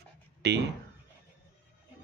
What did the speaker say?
T.